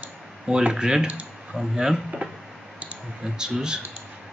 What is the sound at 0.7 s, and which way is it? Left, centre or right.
Speech, centre.